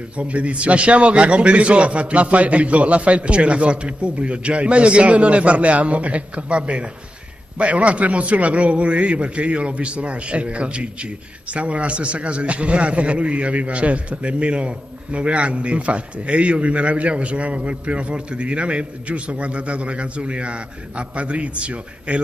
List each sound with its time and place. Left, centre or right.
0.2 s a man's voice: right